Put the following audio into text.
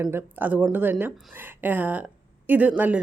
അതുകൊണ്ട് തന്നെ ഇത് നല്ലൊരു.